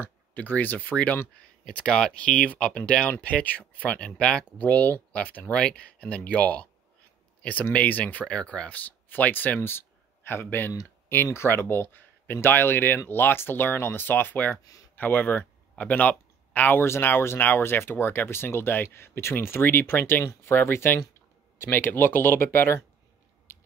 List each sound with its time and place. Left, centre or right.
0.0 s speech: left
7.7 s speech: left
14.6 s speech: left
15.0 s speech: left
16.8 s speech: left